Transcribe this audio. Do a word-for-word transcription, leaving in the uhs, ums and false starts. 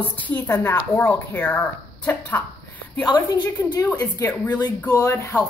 Teeth and that oral care tip top. The other things you can do is get really good, healthy